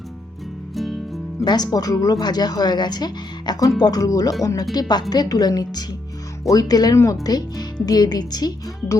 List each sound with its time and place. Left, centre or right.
0.8 s music: centre
1.5 s a woman's voice: left
3.8 s speech: left
4.7 s a woman's voice: left
6.9 s speech: left
7.3 s a woman's voice: left